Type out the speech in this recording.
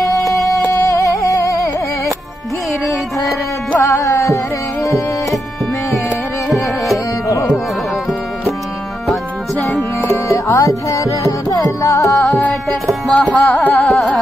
गिरिधर द्वारे मेरे अंजन अधर ललाट महा।